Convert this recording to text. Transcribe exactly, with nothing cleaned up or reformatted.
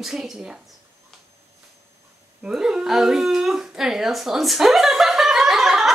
Misschien Italiaans. Oeh. Ah oui. Oh nee, dat is Frans.